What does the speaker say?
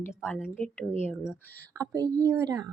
ഫലം കിട്ടുകയുള്ളൂ. അപ്പോൾ ഈ ഒരു.